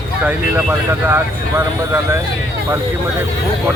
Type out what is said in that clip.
साईलीला पालखाचा आज शुभारंभ झाला आहे. पालखीमध्ये खूप मोठ्या.